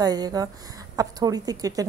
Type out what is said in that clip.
आइएगा। अब थोड़ी सी किचन।